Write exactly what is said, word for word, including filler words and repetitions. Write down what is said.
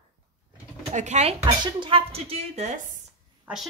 Okay, I shouldn't have to do this. I shouldn't.